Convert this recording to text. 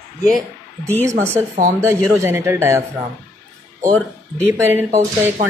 ये these muscle form the urogenital diaphragm. और deep perineal pouch का एक।